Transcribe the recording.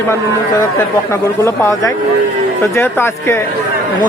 পরিমাণ উন্নত জাতের বকনা গরুগুলো পাওয়া যায়। তো যেহেতু আজকে।